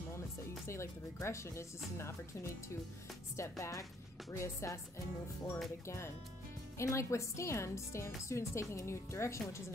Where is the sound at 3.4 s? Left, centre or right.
Left.